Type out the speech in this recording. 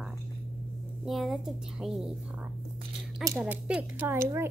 Yeah, that's a tiny pot. I got a big pie right.